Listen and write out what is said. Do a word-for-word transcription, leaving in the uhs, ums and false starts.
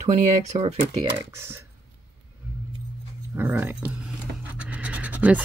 twenty X or a fifty X. All right. Let's